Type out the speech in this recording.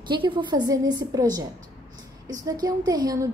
O que que eu vou fazer nesse projeto? Isso daqui é um terreno.